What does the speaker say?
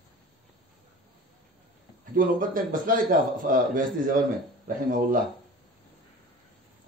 हकीम उम्मत ने एक मसला लिखा बहिश्ती ज़ेवर में रहिमहुल्लाह।